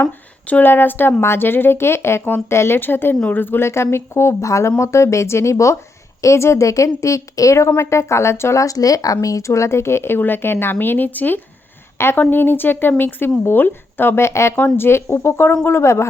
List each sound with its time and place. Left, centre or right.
0.4 s a woman's voice: left
14.3 s speech: left